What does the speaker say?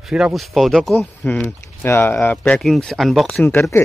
फिर आप उस पौधा को पैकिंग अनबॉक्सिंग करके।